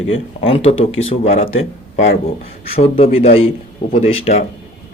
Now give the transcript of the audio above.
অন্তত কিছু বাড়াতে পারব। সদ্য বিদায়ী উপদেষ্টা।